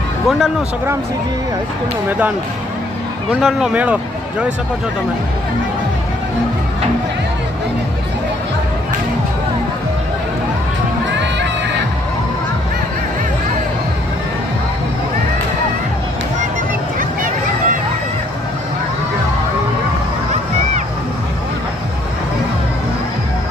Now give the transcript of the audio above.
ગોંડલનું સંગ્રામસિંહજી હાઈસ્કૂલનું મેદાન, ગોંડલનો મેળો જોઈ શકો છો તમે.